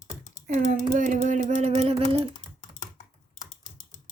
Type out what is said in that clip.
Hemen böyle böyle böyle böyle böyle.